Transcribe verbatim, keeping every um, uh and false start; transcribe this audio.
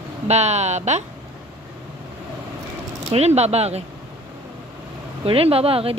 बाबा golden बाबा आ गए, golden बाबा आ गए।